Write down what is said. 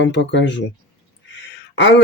Вам покажу. Але